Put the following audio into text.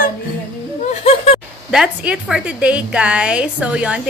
That's it for today, guys. So, yon.